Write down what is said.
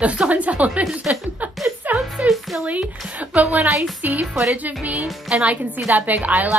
Those on television. It sounds so silly, but when I see footage of me and I can see that big eyelash